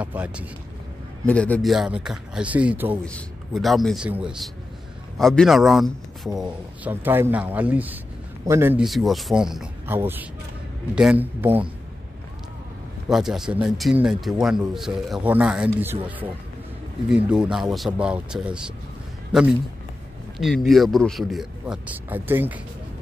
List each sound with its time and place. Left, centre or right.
0.0 s speech: centre
1.2 s a man's voice: centre
13.1 s speech: centre
20.3 s speech: centre